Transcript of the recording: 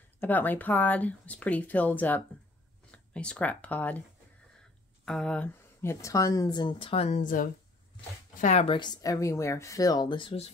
About my pod, it was pretty filled up, my ScrapPod. I had tons and tons of fabrics everywhere filled. This was